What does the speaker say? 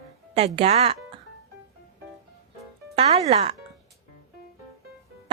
Daga. Tala.